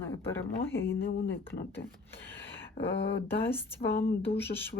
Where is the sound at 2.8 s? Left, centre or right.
Left.